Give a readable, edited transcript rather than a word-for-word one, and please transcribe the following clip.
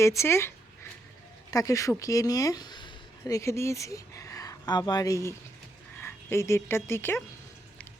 বেছে তাকে শুকিয়ে নিয়ে রেখে দিয়েছি। আবার এই 1:30টার দিকে।